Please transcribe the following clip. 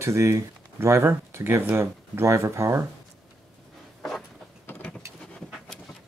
To the driver to give the driver power.